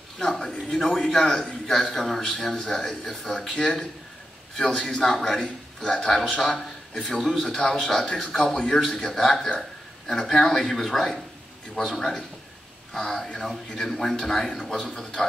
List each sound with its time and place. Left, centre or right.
0.5 s a man's voice: centre
4.7 s a man's voice: left
6.4 s a sound: centre
7.1 s a man's voice: centre
7.3 s a man's voice: left
7.6 s a man's voice: centre